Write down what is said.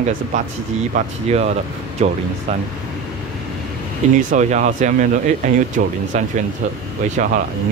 个是8771、8772的903。音律搜一下号，下面的哎有903圈车微笑号了。